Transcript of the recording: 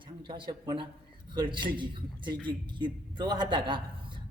창조하셨구나. 그걸 즐기기도 하다가.